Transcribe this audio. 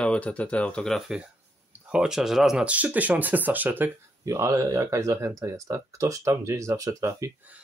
Te autografy chociaż raz na 3000 saszetek, ale jakaś zachęta jest, tak? Ktoś tam gdzieś zawsze trafi.